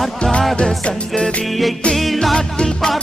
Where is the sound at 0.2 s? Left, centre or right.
Left.